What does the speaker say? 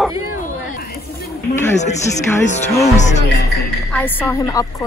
Guys, it's Disguised Toast. I saw him up close.